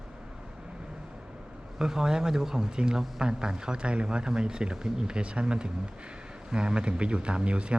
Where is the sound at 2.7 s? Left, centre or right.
Right.